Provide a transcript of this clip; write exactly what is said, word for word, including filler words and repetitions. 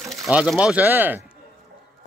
À, giờ mau sẽ.